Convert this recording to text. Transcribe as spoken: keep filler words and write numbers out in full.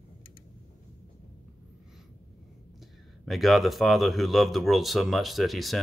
May God the Father, who loved the world so much that he sent